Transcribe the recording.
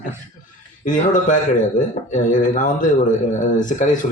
இது என்னோட பேர் கிடையாது. நான் வந்து ஒரு கதையை சொல்லி.